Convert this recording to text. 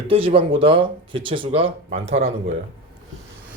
열대지방보다 개체수가 많다라는 거예요.